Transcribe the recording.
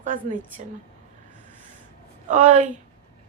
Focus নিচ্ছে না। ওই।